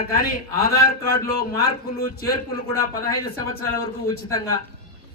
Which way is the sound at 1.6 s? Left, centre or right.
Left.